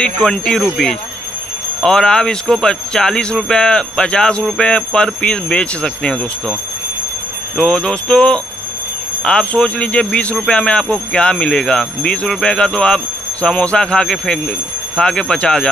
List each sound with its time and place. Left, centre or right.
0.0 s speech: centre
1.8 s speech: centre
7.5 s speech: centre